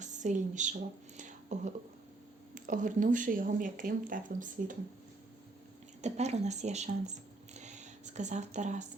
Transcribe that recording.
Посильнішало, огорнувши його м'яким теплим світлом. "Тепер у нас є шанс, – сказав Тарас.